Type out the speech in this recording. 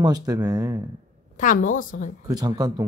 맛있다며. 다 안 먹었어, 그냥. 그 잠깐 동안.